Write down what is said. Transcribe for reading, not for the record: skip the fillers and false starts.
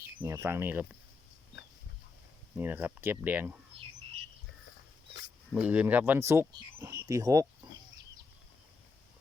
เนี่ยฟังนี่ครับ นี่นะครับ เก็บแดง มืออื่นครับวันศุกร์ที่6